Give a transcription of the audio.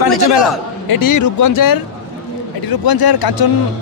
বাণিজ্য মেলা। এটি রূপগঞ্জের কাঞ্চন।